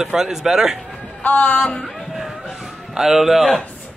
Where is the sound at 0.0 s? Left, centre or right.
Centre.